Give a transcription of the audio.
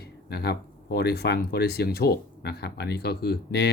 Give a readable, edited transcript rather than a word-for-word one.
นะครับ พอได้ฟังพอได้เสี่ยงโชคนะครับ อันนี้ก็คือแน